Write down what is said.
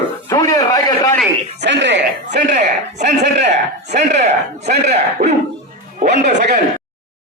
Junior rocket ராணி. சென்று சென்று சென்று சென்று சென்று 1 செகண்ட்.